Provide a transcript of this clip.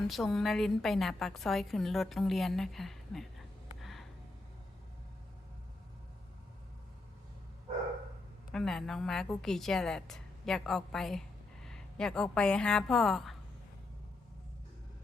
ส่งนารินไปหน้าปากซอยขึ้นรถโรงเรียนนะคะเนี่ย นั่นน่ะน้องหมากุกี้เจเลตอยากออกไป อยากออกไปหาพ่อ